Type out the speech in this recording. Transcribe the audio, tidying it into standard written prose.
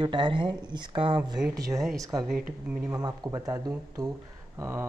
जो टायर है इसका वेट जो है, इसका वेट मिनिमम आपको बता दूं तो।